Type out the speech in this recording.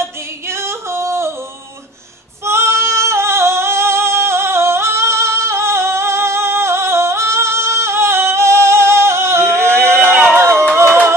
You fall.